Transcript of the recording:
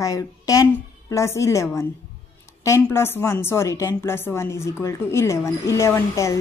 5, 10 plus 11, 10 plus 1, sorry, 10 plus 1 is equal to 11. 11 tail.